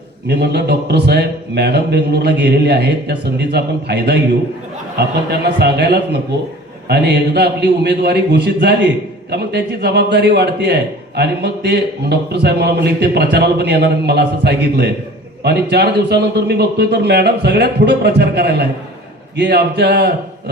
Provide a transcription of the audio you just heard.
मी म्हटलं, डॉक्टर साहेब, मॅडम बेंगलोरला गेलेले आहेत, त्या संधीचा आपण फायदा घेऊ, आपण त्यांना सांगायलाच नको. आणि एकदा आपली उमेदवारी घोषित झाली का मग त्यांची जबाबदारी वाढते आहे. आणि मग ते डॉक्टर साहेब मला म्हणले, ते प्रचाराला पण येणार आहेत, मला असं सांगितलंय. आणि 4 दिवसानंतर मी बघतोय तर मॅडम सगळ्यात पुढे प्रचार करायला आहे की आमच्या.